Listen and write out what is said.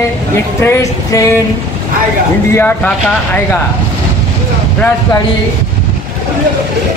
Express train India Dhaka आएगा। Express गाड़ी।